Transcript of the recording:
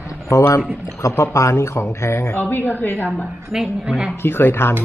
เพราะว่ากระเพาะปลานี่ของแท้ไง อ๋อพี่ก็เคยทำอ่ะ ไม่ไม่ใช่ ที่เคยทาน